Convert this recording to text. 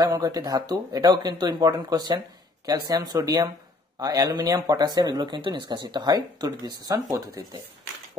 এমন কয়েকটি ধাতু, এটাও কিন্তু important question. Calcium, sodium, aluminium, potassium এগুলো কিন্তু নিষ্কাশিত হয় তড়িৎ বিশ্লেষণ পদ্ধতিতে।